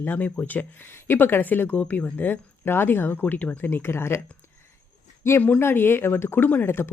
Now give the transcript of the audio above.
எல்லாமே போச்சு. இப்போ கடைசியில் கோபி வந்து ராதிகாவை கூட்டிகிட்டு வந்து நிற்கிறாரு. ஏன் முன்னாடியே வந்து குடும்பம் நடத்த.